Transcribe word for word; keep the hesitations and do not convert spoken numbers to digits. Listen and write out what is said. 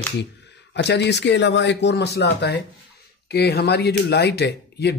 रखी। अच्छा जी, इसके अलावा एक और मसला आता है कि हमारी ये जो लाइट है ये।